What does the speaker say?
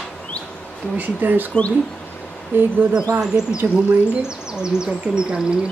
तो इसी तरह इसको भी एक दो दफ़ा आगे पीछे घुमाएंगे और यूँ करके निकाल लेंगे।